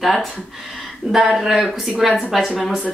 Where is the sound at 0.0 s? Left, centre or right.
Centre.